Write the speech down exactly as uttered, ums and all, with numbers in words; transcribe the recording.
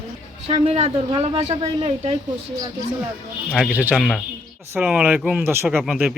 স্বামীর আদর ভালোবাসা পাইলে এটাই খুশি, আর কিছু লাগবে না। আর কিছু চান না। আসসালামু আলাইকুম দর্শক, আপনাদের।